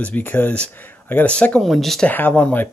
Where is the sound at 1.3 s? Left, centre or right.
Left.